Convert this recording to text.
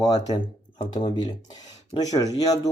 Автомобілі. Ну що ж, я думаю.